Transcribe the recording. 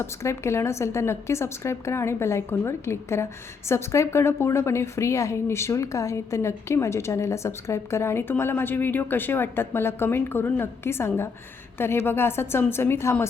Subscribe केलं नसेल तर नक्की सबस्क्राईब करा आणि बेल आयकॉनवर क्लिक करा. सबस्क्राईब करणं पूर्णपणे फ्री आहे, निशुल्क आहे, तर नक्की माझ्या चॅनलला सबस्क्राईब करा आणि तुम्हाला माझे व्हिडिओ कसे वाटतात मला कमेंट करून नक्की सांगा. तर हे बघा, असा चमचमीत हा.